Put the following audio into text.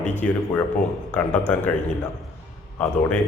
വണ്ടിക്ക് ഒരു കുഴപ്പവും കണ്ടെത്താൻ കഴിഞ്ഞില്ല. അതോടെ.